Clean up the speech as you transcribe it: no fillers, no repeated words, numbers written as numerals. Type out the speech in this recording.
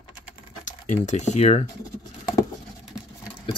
into here. It's